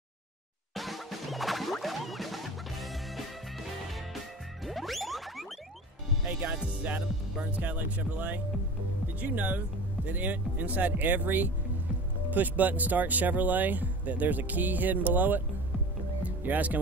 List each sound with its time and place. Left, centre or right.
0.7 s music: centre
4.6 s whoosh: centre
6.2 s speech: right
16.2 s music: right